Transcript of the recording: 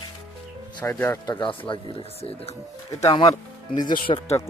সাইডে একটা গাছ লাগিয়ে রেখেছে, এই দেখুন। এটা আমার নিজস্ব একটা।